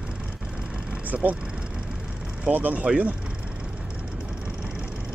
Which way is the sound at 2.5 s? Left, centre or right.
Right.